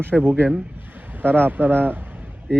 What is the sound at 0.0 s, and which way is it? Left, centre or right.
Speech, right.